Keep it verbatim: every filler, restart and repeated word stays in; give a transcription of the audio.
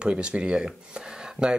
Previous video. Now,